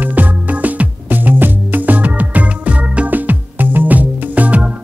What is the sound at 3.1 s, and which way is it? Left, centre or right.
Music, right.